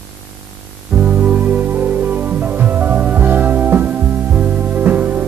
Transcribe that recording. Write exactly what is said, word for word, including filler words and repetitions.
(no speech)